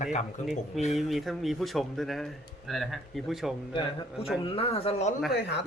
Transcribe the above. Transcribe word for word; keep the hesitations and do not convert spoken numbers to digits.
กรรมเครื่องปรุง มีมีทั้งมีผู้ชมด้วยนะ อะไรนะฮะ มีผู้ชมนะ ผู้ชมหน้าสลอนเลยหา